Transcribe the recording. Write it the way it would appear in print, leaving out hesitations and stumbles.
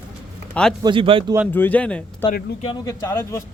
આજ પછી ભાઈ તું આને જોઈ જાય ને તો તારે એટલું કહેવાનું કે ચાર જ વસ્તુ.